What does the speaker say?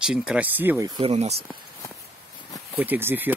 Очень красивый фыр у нас. Котик Зефир.